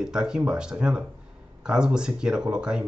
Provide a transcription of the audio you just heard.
Ele tá aqui embaixo, tá vendo? Caso você queira colocar.